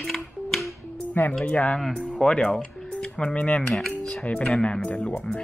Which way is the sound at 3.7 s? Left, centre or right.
Centre.